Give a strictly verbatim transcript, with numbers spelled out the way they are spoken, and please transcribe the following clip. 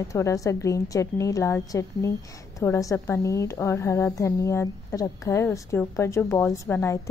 थोड़ा सा ग्रीन चटनी, लाल चटनी, थोड़ा सा पनीर और हरा धनिया रखा है। उसके ऊपर जो बॉल्स बनाए थे।